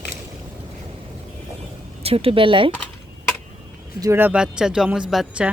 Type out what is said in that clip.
ছোটবেলায় জোড়া বাচ্চা, যমজ বাচ্চা।